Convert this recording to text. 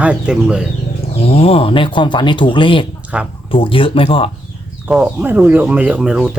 ให้เต็มเลย โอ้ในความฝันนี่ถูกเลข ครับ ถูกเยอะไหมพ่อ ก็ไม่รู้เยอะไม่เยอะไม่รู้